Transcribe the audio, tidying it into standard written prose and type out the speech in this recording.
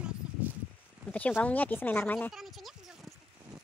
Ну почему? По-моему, не описанная, нормальная.